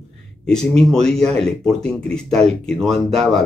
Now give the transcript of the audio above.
Ese mismo día, el Sporting Cristal, que no andaba